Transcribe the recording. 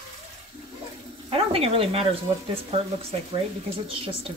I don't think it really matters what this part looks like, right? Because it's just to